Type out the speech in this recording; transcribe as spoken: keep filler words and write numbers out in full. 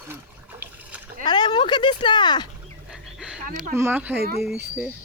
আরে মুখে দিস না, মাথায় দিয়ে দিছে।